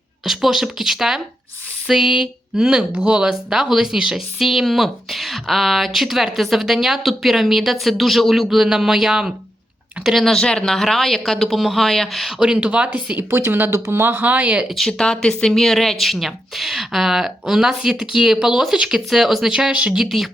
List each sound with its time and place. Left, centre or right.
0.3 s speech: centre
10.2 s speech: centre
12.5 s speech: right
13.5 s speech: right
13.7 s speech: right
14.2 s speech: right
14.8 s speech: centre